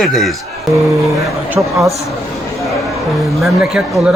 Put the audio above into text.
Neredeyiz? Çok az. Memleket olarak.